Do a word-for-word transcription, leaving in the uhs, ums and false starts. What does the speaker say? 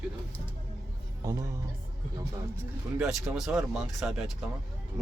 Ana. Yok artık. Bunun bir açıklaması var mı? Mantıksal bir açıklama.